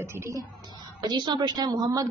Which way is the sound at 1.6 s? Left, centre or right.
Right.